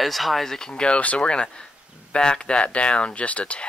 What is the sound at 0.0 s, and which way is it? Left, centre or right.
Speech, centre.